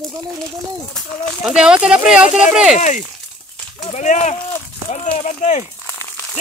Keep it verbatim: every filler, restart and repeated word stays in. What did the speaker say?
Bantay, awas na pre, awas na pre. Ibali ha. Bantay, bantay.